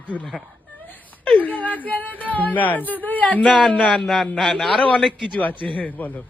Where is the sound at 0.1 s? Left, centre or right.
Left.